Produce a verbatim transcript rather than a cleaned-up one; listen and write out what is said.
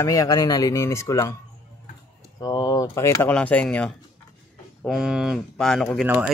Yan kanina lininis ko lang. So pakita ko lang sa inyo kung paano ko ginawa.